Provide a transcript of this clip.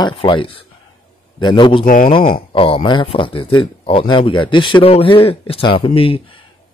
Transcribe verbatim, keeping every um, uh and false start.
Flights that know what's going on. Oh man, fuck this. This oh, now we got this shit over here. It's time for me.